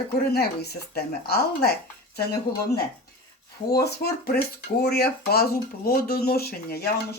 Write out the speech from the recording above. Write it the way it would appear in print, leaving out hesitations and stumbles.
Кореневої системи. Але це не головне. Фосфор прискорює фазу плодоношення. Я вам вже